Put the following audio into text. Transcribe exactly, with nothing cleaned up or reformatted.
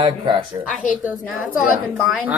Crasher. I hate those now. That's all Yeah. I've been buying.